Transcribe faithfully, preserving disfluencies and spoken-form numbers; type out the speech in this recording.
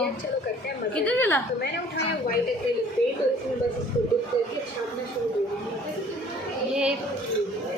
चलो करते हैं मजे। किधर चला? तो मैंने उठाया white acrylic paint और इसमें बस इसको डिप करके छापना शुरू कर दिया। ये।